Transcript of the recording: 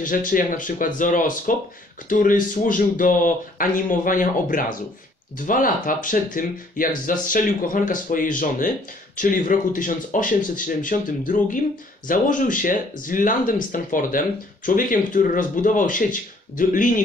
Rzeczy jak na przykład zoooskop, który służył do animowania obrazów. 2 lata przed tym, jak zastrzelił kochanka swojej żony, czyli w roku 1872, założył się z Lelandem Stanfordem, człowiekiem, który rozbudował sieć linii.